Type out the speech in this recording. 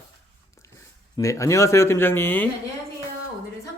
네, 안녕하세요, 팀장님. 네, 안녕하세요. 오늘은